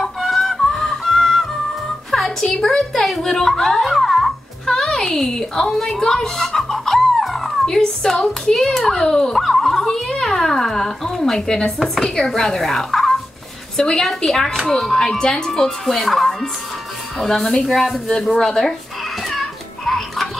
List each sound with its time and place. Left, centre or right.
0.2 s chicken: centre
0.6 s music: centre
2.6 s a sound: centre
7.6 s speech: centre
9.4 s dog: centre
10.0 s speech: centre
19.3 s music: centre